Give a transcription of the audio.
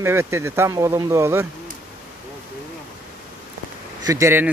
Evet dedi, tam olumlu olur. Şu derenin.